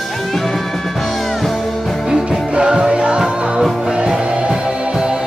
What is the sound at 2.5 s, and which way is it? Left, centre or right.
Music, right.